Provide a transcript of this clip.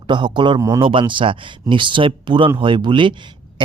ভক্তসকলৰ মনোবাঞ্ছা নিশ্চয় পূৰণ হয় বুলি।